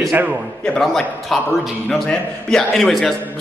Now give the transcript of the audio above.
Everyone. Yeah, but I'm like top RG, you know what I'm saying? But yeah, anyways, guys,